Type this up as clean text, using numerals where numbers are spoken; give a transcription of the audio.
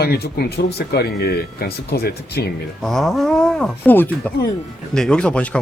이 조금 초록 색깔인 게 약간 수컷의 특징입니다. 아, 오, 뛴다. 네, 여기서 번식한.